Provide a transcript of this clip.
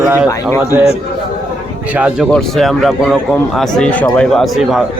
আমাদের সাহায্য করছে, আমরা কোনোরকম আছি, সবাই আছি।